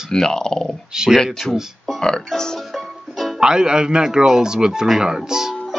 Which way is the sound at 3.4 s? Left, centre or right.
Centre.